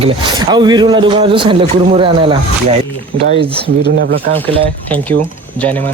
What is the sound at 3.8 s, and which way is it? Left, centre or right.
Speech, right.